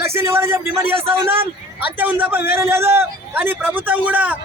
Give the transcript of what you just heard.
లక్షలు ఇవ్వాలని చెప్పి డిమాండ్ చేస్తా ఉన్నాం. అంతే ఉంది తప్ప వేరే లేదు. కానీ ప్రభుత్వం కూడా.